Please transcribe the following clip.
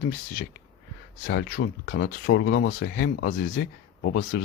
İsteyecek. Selçuk'un Kanat'ı sorgulaması hem Aziz'i babası.